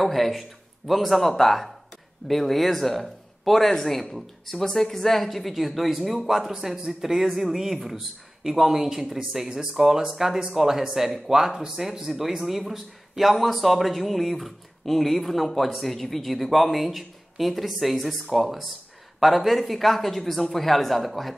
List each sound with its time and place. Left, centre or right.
0.0 s speech: centre